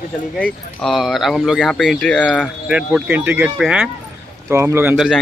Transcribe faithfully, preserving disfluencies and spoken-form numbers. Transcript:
चली गई और अब हम लोग यहाँ पे entry red fort के एंट्री गेट पे हैं, तो हम लोग अंदर जाएंगे।